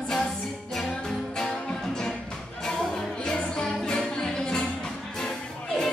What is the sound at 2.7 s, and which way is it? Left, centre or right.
Music, centre.